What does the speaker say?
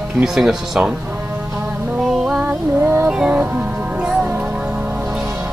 Can you sing us a song? I know I'll never be the same.